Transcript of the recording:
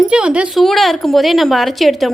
கொஞ்சம் வந்து சூடாக இருக்கும்போதே நம்ம அரைச்சி எடுத்தோம்.